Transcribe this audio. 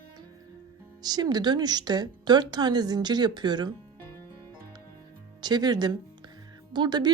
Şimdi dönüşte 4 tane zincir yapıyorum. Çevirdim. Burada bir